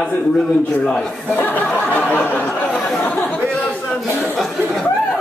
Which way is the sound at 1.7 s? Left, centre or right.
Centre.